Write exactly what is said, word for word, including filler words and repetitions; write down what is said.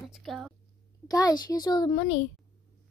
Let's go. Guys, here's all the money.